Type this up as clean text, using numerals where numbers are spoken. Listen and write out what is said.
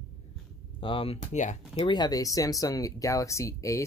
Yeah, here we have a Samsung Galaxy A.